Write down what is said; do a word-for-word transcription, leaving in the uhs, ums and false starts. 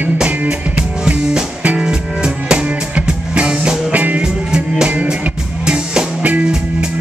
I said, I'm working, yeah.